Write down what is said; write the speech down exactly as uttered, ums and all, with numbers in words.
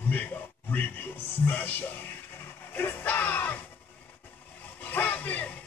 Mega Radio Smasher. It's time! Happy!